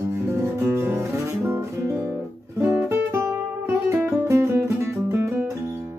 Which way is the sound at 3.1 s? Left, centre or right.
Right.